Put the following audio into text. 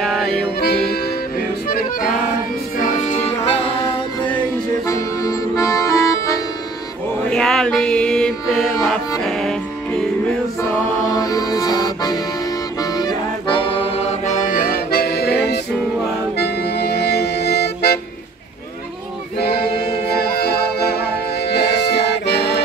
Eu vi meus pecados castigados em Jesus. Foi ali pela fé que meus olhos abri e agora me alegro em sua luz. Eu ouvia falar dessa